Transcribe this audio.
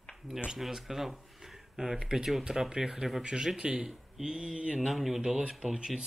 Я ж не рассказал. К 5 утра приехали в общежитие, и нам не удалось получить.